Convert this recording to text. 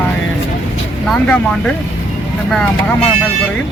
4ஆம் ஆண்டு மகமாயி மேல்கூரையில்.